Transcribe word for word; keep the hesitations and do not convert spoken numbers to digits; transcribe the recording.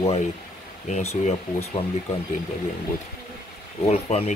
Why you know, so we are post family content again, but all family.